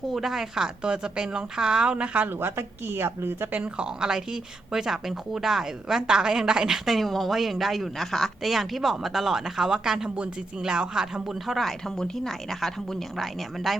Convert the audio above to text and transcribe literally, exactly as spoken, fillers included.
คู่ได้ค่ะ ตัวจะเป็นรองเท้านะคะ หรือว่าตะเกียบหรือจะเป็นของอะไรที่บริจาคเป็นคู่ได้ แว่นตาก็ยังได้นะ แต่นิวมองว่ายังได้อยู่นะคะ แต่อย่างที่บอกมาตลอดนะคะ ว่าการทำบุญจริงๆแล้วค่ะทำบุญเท่าไหร่ทำบุญที่ไหนนะคะทำบุญอย่างไรเนี่ยมันได้